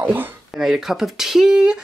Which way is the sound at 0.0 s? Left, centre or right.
Right.